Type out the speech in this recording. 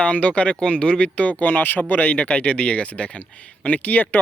অন্ধকারে কোন দুর্বৃত্ত কোন অসভ্যরা এইটা কাইটে দিয়ে গেছে দেখেন, মানে কি একটা।